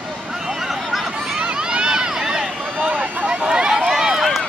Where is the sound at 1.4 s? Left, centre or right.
Right.